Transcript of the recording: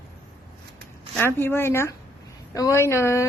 นะพี่เว้ยนะ นะเว้ยนะ